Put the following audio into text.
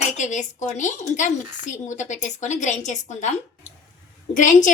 అయితే వేసుకొని ఇంకా మిక్సీ మూత పెట్టేసుకొని గ్రైండ్ చేసుకుందాం. గ్రైండ్.